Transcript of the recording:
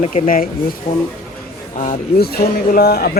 অনেকে নেয় use phone, আর use phone এগুলা আপনার।